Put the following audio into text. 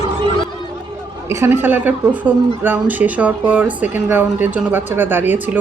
এখানে খেলাটার প্রথম রাউন্ড শেষ হওয়ার পর সেকেন্ড রাউন্ডের জন্য বাচ্চারা দাঁড়িয়েছিল।